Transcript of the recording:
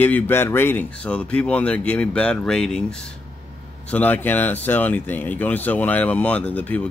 Give you bad ratings. So the people on there gave me bad ratings. So now I cannot sell anything. You can only sell one item a month, and the people